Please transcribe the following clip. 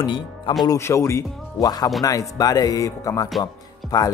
Ama ule ushauri wa Harmonize baada ya yeye kukamatwa pale.